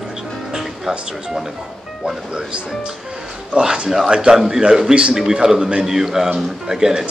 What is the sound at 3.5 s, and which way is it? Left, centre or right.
Speech, right.